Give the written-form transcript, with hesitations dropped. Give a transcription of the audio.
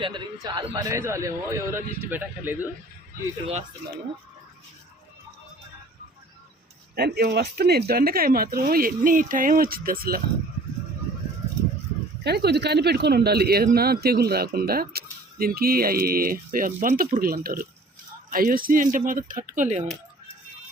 ఇది చాలు, మనమే చాలేమో, ఎవరో దిష్టి పెట్టక్కర్లేదు. ఇది ఇక్కడ వాస్తున్నాను. కానీ ఇవి వస్తున్నాయి. దొండకాయ మాత్రం ఎన్ని టైం వచ్చింది అసలు. కానీ కొంచెం కనిపెట్టుకొని ఉండాలి, ఏదన్నా తెగులు రాకుండా. దీనికి అవి బొంత పురుగులు అంటారు, అవి వచ్చినాయి అంటే మాత్రం తట్టుకోలేము.